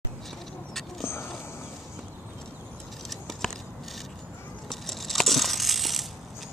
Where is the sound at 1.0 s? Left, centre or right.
Left.